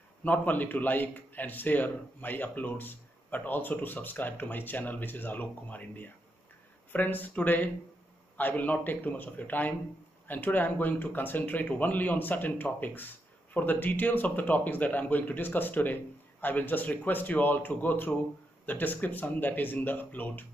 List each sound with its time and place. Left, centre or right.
0.2 s speech: left